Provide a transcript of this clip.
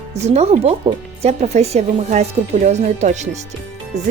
З одного боку, ця професія вимагає скрупульозної точності, з